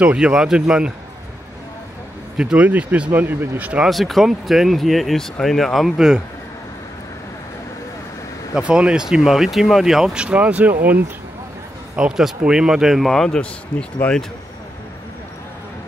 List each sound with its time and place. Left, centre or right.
0.0 s speech: centre
2.3 s speech: centre
3.8 s speech: centre
8.5 s speech: centre
13.4 s speech: centre